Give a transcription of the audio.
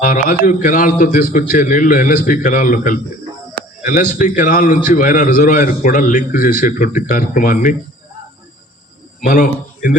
ఆ రాజీవ్ కెనాల్తో తీసుకొచ్చే నీళ్లు ఎన్ఎస్పి కెనాల్లో కలిపి ఎన్ఎస్పి కెనాల్ నుంచి వైరా రిజర్వాయర్ కూడా లింక్ చేసేటువంటి కార్యక్రమాన్ని మనం.